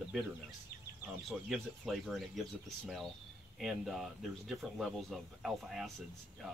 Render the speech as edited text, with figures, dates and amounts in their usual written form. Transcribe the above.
The bitterness. So it gives it flavor and it gives it the smell. And there's different levels of alpha acids.